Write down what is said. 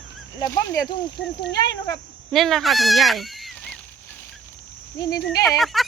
แล้วป้อมเดี๋ยวทุ่งใหญ่นะครับ นี่แหละค่ะถุงใหญ่ นี่ถุงใหญ่เลย